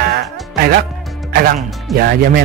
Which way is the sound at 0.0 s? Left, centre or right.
Right.